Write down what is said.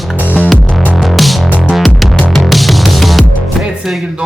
Evet sevgili